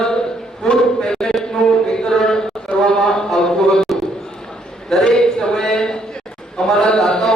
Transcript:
Food પેકેટનું વિતરણ કરવામાં આવતું હતું. દરેક સમયે અમારા દાતાઓ.